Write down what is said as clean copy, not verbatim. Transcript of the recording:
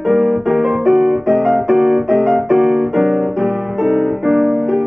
(no speech)